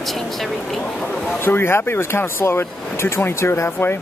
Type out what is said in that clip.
Changed everything. So were you happy? It was kind of slow at 2:22 at halfway?